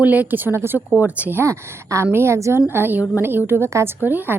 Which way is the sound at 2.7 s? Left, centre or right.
Right.